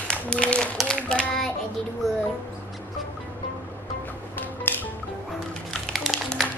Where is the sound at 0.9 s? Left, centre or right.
Centre.